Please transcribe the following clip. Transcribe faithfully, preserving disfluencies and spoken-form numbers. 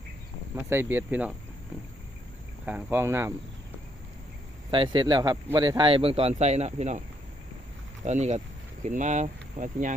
มาใส่เบ็ดพี่น้อง ข้างคลองน้ำ ใส่เสร็จแล้วครับว่าได้ไทยเบื้องตอนใส่เนาะพี่น้อง ตอนนี้ก็ขึ้นมาว่าสิย่าง